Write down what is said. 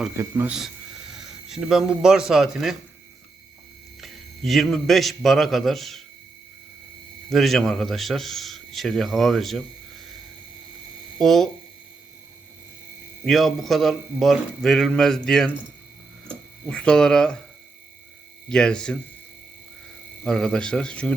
Fark etmez. Şimdi ben bu bar saatini 25 bara kadar vereceğim arkadaşlar. İçeriye hava vereceğim. O ya bu kadar bar verilmez diyen ustalara gelsin arkadaşlar. Çünkü